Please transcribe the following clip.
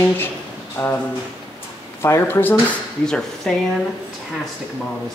Fire prisms. These are fantastic models.